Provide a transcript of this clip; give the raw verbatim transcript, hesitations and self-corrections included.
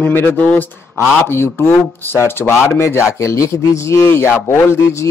है मेरे दोस्त। आप YouTube search bar में जाके लिख दीजिए या बोल दीजिए।